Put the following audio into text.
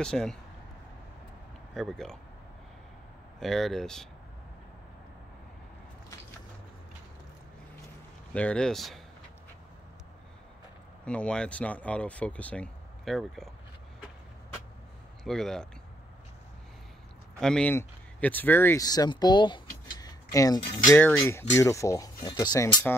This in. There we go. There it is. There it is. I don't know why it's not auto-focusing. There we go. Look at that. I mean, it's very simple and very beautiful at the same time.